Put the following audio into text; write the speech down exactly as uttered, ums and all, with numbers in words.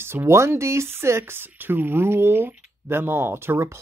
one d six to rule them all, to replace.